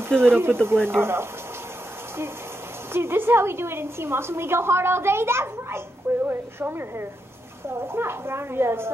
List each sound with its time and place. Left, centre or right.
0.2 s speech: right
2.9 s a woman's voice: right